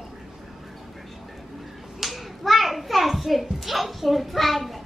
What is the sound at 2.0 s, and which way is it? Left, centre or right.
Hands, centre.